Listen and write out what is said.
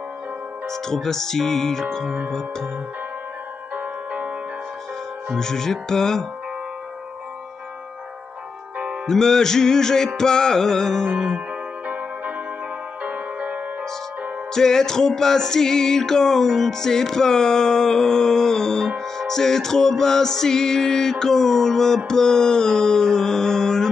C'est trop facile quand on voit pas. Ne me jugez pas. Ne me jugez pas. C'est trop facile quand on ne sait pas. C'est trop facile quand on ne voit pas.